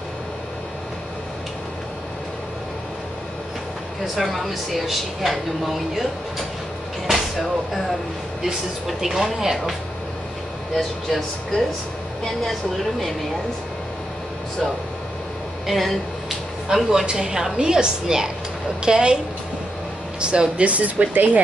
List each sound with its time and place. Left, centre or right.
4.1 s speech: centre
7.1 s vehicle: centre
8.8 s speech: centre
10.8 s speech: centre
15.6 s speech: centre
16.6 s a woman's voice: centre
20.2 s speech: right